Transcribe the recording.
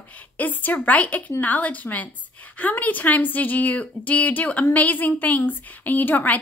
is to write acknowledgments. How many times do you do amazing things and you don't write